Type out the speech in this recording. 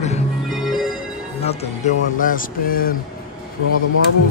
Nothing doing. Last spin for all the marbles.